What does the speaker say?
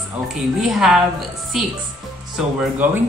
Okay, we have 6. So we're going